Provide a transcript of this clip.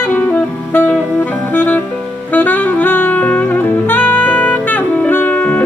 (no speech)